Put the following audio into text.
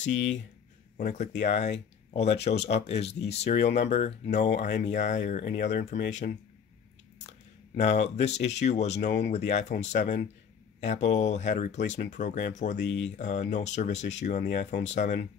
See, when I click the I, all that shows up is the serial number, no IMEI or any other information. Now, this issue was known with the iPhone 7. Apple had a replacement program for the no service issue on the iPhone 7.